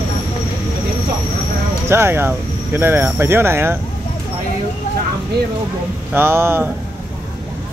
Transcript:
อันนี้มัน255 ใช่ครับขึ้นได้เลยครับไปเที่ยวไหนฮะ ไปชะอำพี่ไปอบรม อ๋อ